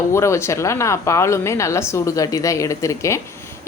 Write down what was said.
ஊற வச்சிடலாம். நான் பாலுமே நல்லா சூடு காட்டி தான் எடுத்திருக்கேன்.